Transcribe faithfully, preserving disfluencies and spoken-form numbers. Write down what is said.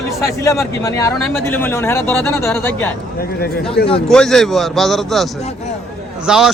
চাইছিলাম আর কি, মানে আরো নাইমা দিলে মনে হয় হেরা ধরা দেনা, ধরা জায়গায়। কই যাইবো আর, বাজারে তো আছে যাওয়া।